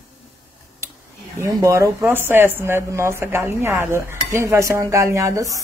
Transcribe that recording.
E embora o processo, né, do nossa galinhada. Gente, vai ser uma galinhada.